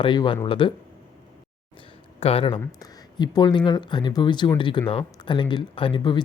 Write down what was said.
പറയുവാനുള്ളത്. കാരണം ഇപ്പോൾ നിങ്ങൾ അനുഭവിച്ചു കൊണ്ടിരിക്കുന്ന അല്ലെങ്കിൽ അനുഭവിച്ചു.